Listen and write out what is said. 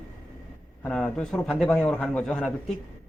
하나, 둘, 서로 반대 방향으로 가는 거죠. 하나, 둘, 띡.